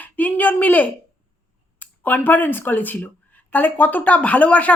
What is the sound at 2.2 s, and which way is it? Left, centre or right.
Speech, left.